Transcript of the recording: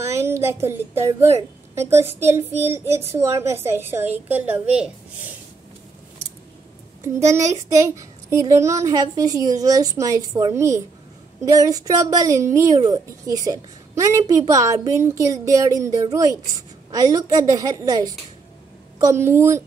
Mine like a little bird. I could still feel its warmth as I cycled away. The next day, he did not have his usual smile for me. "There is trouble in Meerut," he said. "Many people are being killed there in the riots." I looked at the headlines.